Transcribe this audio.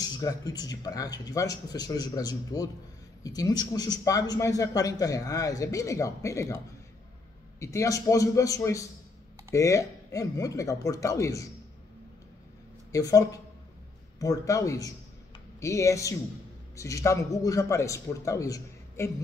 Gratuitos de prática, de vários professores do Brasil todo. E tem muitos cursos pagos, mas é R$ 40. É bem legal, bem legal. E tem as pós-graduações. É muito legal. Portal ESO. Eu falo que Portal ESO. ESU. Se digitar no Google já aparece Portal ESO. É